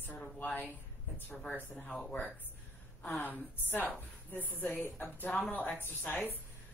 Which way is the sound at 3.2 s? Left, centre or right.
Left.